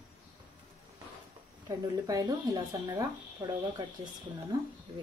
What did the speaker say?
2 ఉల్లిపాయలు ఇలా సన్నగా పొడవుగా కట్ చేసుకున్నాను. ఇవి.